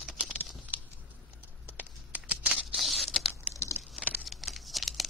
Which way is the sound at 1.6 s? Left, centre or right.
Right.